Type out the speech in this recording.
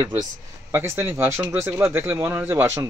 Dress, Pakistani version dress, এগুলো দেখলে মনে হয় যে ভার্সন।